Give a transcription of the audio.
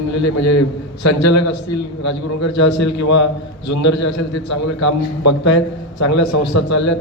म्हणजे संचालक असतील, राजगुरुनगरचे असेल किंवा जुन्नरचे असेल, ते चांगलं काम बघतायत, चांगल्या संस्था चालल्यात.